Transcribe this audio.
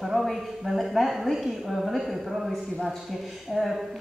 Великої оперової співачки.